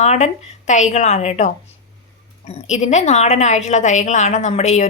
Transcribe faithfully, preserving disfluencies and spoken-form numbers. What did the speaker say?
നാടൻ തൈകളാണ് കേട്ടോ. ഇതിന്റെ നാടനായിട്ടുള്ള തൈകളാണ് നമ്മുടെ ഈ.